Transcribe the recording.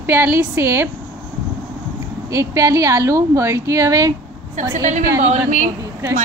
प्याली सेब, एक प्याली आलू बॉईल किए हुए। सबसे पहले मैं बाउल में।